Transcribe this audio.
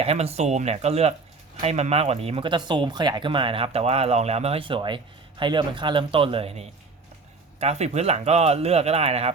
ากให้มันซูมเนี่ยก็เลือกให้มันมากกว่านี้มันก็จะซูมขยายขึ้นมานะครับ แต่ว่าลองแล้วไม่ค่อยสวย ให้เลือกเป็นค่าเริ่มต้นเลยนี่ กราฟิกพื้นหลังก็เลือกก็ได้นะครับ